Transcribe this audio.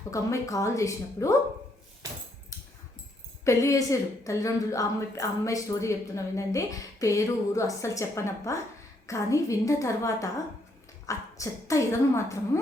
ఒక అమ్మాయి కాల్ చేసినప్పుడు పెళ్లి చేసారు తల్లిదండ్రులు. ఆ అమ్మాయి స్టోరీ చెప్తున్నా వినండి, పేరు ఊరు అస్సలు చెప్పనప్ప. కానీ విన్న తర్వాత ఆ చెత్త ఎదను మాత్రము.